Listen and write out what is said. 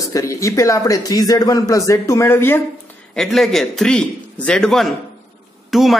કરીએ. એ પહેલા આપણે 3Z1 plus Z2 મેળવીએ, એટલે કે 3Z1 2.